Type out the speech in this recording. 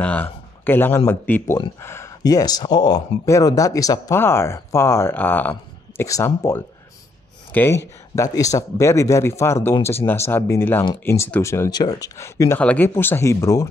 Na kailangan magtipon. Yes, oo, pero that is a far, far example. Okay? That is a very, very far doon sa sinasabi nilang institutional church. Yung nakalagay po sa Hebrew,